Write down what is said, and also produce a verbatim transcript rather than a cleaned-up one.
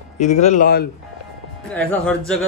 ये दिख रहा है लाल, ऐसा हर जगह।